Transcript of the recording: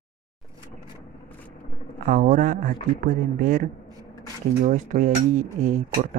Ahora aquí pueden ver que yo estoy ahí cortando.